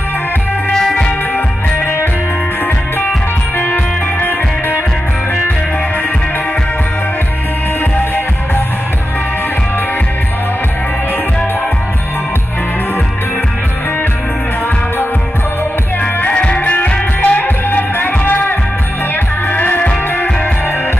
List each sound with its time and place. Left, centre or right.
0.7 s music: centre
3.5 s music: left
16.3 s music: left
17.6 s music: left